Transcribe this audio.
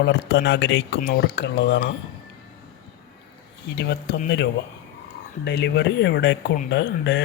വളർത്താൻ ആഗ്രഹിക്കുന്നവർക്കുള്ളതാണ്. 21 രൂപ. ഡെലിവറി എവിടേക്കുണ്ട്.